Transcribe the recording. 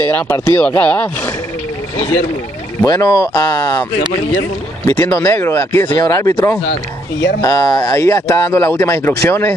Gran partido acá, ¿ah? Guillermo. Bueno, vistiendo negro aquí el señor árbitro. Ahí ya está dando las últimas instrucciones.